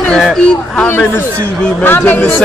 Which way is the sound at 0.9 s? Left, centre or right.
Left.